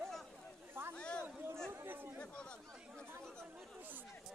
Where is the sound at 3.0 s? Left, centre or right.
Right.